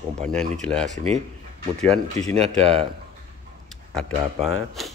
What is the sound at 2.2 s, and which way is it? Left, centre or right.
Speech, centre.